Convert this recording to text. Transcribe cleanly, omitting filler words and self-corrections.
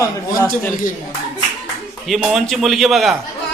मोहनची मुलगी. ही मोहनची मुलगी बघा.